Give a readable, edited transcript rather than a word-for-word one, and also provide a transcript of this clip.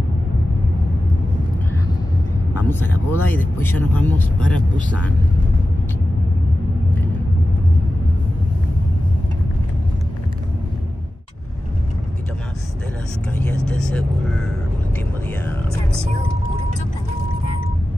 Vamos a la boda y después ya nos vamos para Busan. Un poquito más de las calles de Seúl, último día. 잠시 후 오른쪽 방향입니다.